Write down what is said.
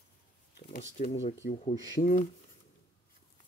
Então, nós temos aqui o roxinho.